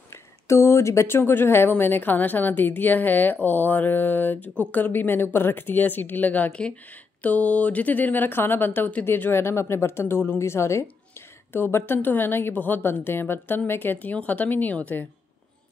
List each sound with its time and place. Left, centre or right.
0.1 s speech: left; by 15.0 s centre